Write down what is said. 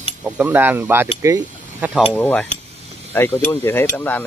Một tấm đan 30 kg, hết hồn luôn rồi. Đây cô chú anh chị thấy tấm đan.